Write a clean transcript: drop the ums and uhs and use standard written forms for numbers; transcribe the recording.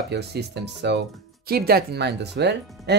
up your system, so keep that in mind as well.